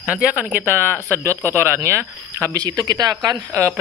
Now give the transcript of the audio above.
Nanti akan kita sedot kotorannya. Habis itu kita akan